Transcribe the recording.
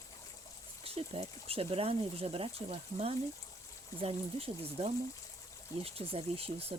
Skrzypek, przebrany w żebracze łachmany, zanim wyszedł z domu, jeszcze zawiesił sobie.